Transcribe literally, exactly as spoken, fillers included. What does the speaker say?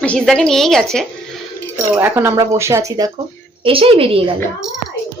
সিজদাকে নিয়েই গেছে। তো এখন আমরা বসে আছি, দেখো এসেই বেরিয়ে গেল।